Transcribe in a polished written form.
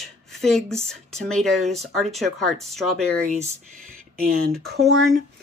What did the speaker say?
Figs, tomatoes, artichoke hearts, strawberries, and corn.